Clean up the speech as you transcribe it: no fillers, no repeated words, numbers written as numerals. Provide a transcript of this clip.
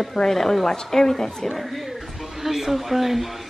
The parade that we watch every Thanksgiving. That's so fun.